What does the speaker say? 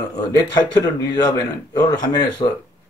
내 타이틀을 누르자면은 이런 화면에서.